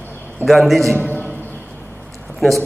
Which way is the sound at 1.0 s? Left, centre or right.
Left.